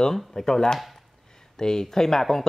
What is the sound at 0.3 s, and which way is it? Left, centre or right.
A man's voice, centre.